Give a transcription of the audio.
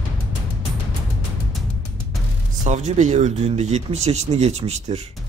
Savcı Bey öldüğünde 70 yaşını geçmiştir.